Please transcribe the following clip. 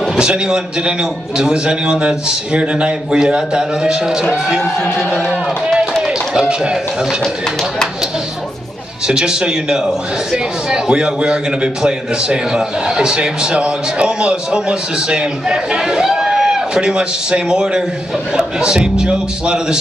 Was anyone that's here tonight, were you at that other show too? A few people here? Okay. So just so you know, we are going to be playing the same songs, almost the same, pretty much the same order, same jokes, a lot of the